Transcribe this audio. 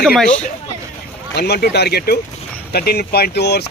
Mahesh. 112 target, 13.2 overs.